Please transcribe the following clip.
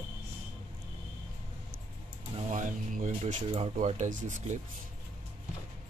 Now I am going to show you how to attach these clips.